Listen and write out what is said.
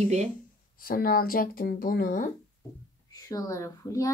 Gibi. Sonra alacaktım bunu. Şuralara full.